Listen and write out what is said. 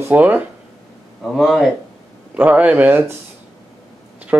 Floor? I'm on it. Alright, man. It's